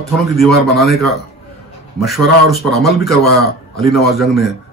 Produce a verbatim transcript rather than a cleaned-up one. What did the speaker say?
पत्थरों की दीवार बनाने का मशवरा और उस पर अमल भी करवाया अली नवाज जंग ने।